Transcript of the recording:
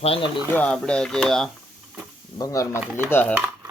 Finally જો આપણે જે આ ભંગારમાંથી લીધા છે.